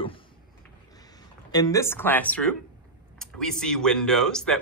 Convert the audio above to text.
In this classroom, we see windows that